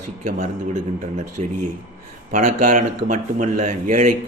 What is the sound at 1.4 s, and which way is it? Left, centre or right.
Speech, right.